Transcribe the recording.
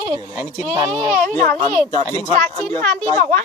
อันนี้ชิ้นพันธุ์ นี่พี่หนอมนี่ จากชิ้นพันธุ์ จากชิ้นพันธุ์ที่บอกว่า